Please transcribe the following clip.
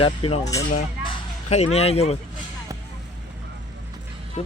จัดพี่น้องกันนะไข่เนี่ยอยู่บ่